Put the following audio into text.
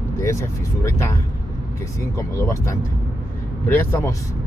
De esa fisurita que sí incomodó bastante. Pero ya estamos.